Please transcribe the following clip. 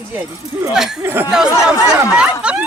Dzień.